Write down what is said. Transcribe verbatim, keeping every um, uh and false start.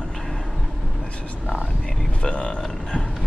This is not any fun.